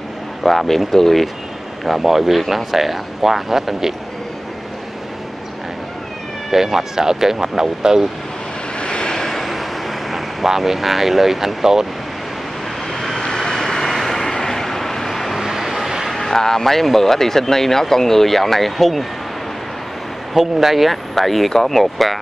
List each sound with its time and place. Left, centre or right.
0.4 s speech: centre
1.9 s speech: centre
6.5 s speech: centre
8.7 s vehicle: left
9.4 s vehicle: centre
12.9 s vehicle: centre
13.8 s vehicle: centre
15.3 s vehicle: centre
16.2 s speech: centre
20.3 s speech: centre